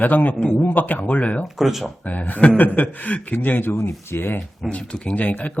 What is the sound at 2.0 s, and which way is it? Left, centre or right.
A man's voice, left.